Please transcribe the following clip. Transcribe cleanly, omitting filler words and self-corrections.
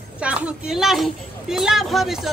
ଚାହୁଁ କି ନାହିଁ ପିଲା ଭବିଷ୍ୟତ।